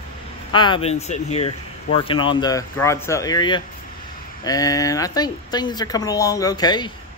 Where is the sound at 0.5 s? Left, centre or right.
Centre.